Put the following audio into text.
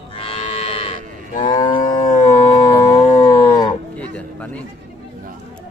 কি এটা পানি? না।